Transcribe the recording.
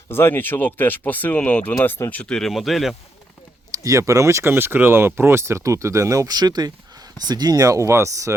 Задній чулок теж посилено, 1204 моделі. Є перемичка між крилами, простір тут іде не обшитий. Сидіння у вас.